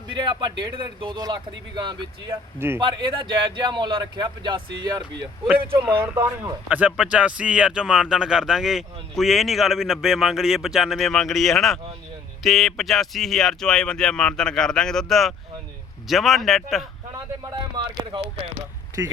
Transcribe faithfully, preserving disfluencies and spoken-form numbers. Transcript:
ویرے آپاں ڈیڑھ ڈیڑھ دو دو لکھ دی وی گاں ویچی آ، جی۔ پر ایہدا جائز جیہا مل رکھیا پچاسی ہزار روپیہ، اوہدے وچوں مان تاں نہیں ہونا۔ اچھا، پچاسی ہزار چوں مان دان کر داں گے۔ کوئی ایہہ نہیں گل وی نبے منگ لئیے، پچانویں منگ لئیے، ہنا؟ ہاں جی ہاں جی۔ تے پچاسی ہزار چوں آئے بندے دا مان دان کر داں گے۔ ددھ ہاں جی۔ جما نیٹ۔ تھناں تے ماڑا جیہا مار کے دکھاؤ کیمرہ۔ ٹھیک۔